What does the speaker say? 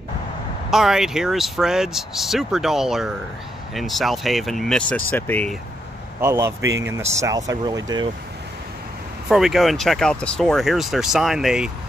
All right, here is Fred's Superdollar in South Haven, Mississippi. I love being in the South, I really do. Before we go and check out the store, here's their sign. They